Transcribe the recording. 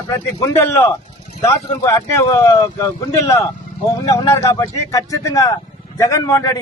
ప్రతి గుండెల్లో దాచుకుని అట్నే గుండెల్లో ఉన్నారు కాబట్టి ఖచ్చితంగా జగన్మోహన్ రెడ్డి.